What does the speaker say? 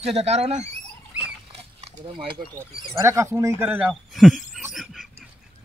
જતા રહો ને. અરે કશું નહીં કરે, જાઓ.